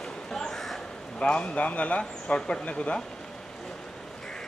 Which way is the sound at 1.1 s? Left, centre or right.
Left.